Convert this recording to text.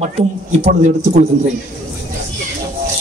மட்டும் இப்பொழுது எடுத்துக்கொள்கின்றேன்.